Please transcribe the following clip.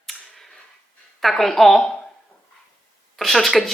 Taką o, troszeczkę.